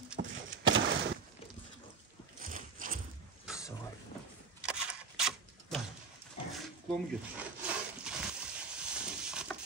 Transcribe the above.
Sağ ol. Lomu götür.